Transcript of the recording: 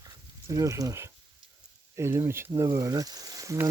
Biliyorsunuz. Elim içinde böyle. Bunlar